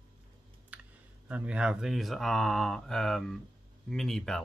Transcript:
And we have, these are Minibel.